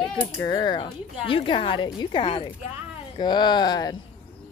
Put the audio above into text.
Good girl. You got it. You got it. Good.